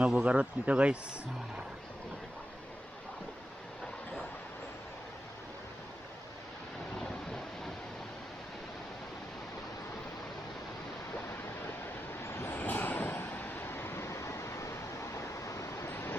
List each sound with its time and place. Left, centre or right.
0.1 s speech: centre
12.2 s vehicle: left
12.5 s vehicle: left
15.9 s vehicle: left